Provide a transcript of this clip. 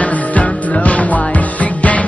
And I don't know why she gave.